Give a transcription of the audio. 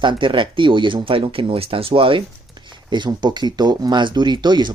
Bastante reactivo y es un Phylon que no es tan suave, es un poquito más durito y eso.